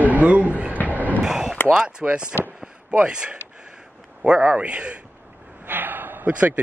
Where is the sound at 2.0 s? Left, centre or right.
Right.